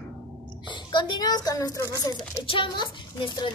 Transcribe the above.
Continuamos con nuestro proceso. Echamos nuestro